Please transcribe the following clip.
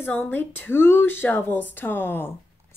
Only 2 shovels tall.